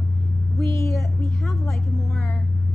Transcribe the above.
We have like more.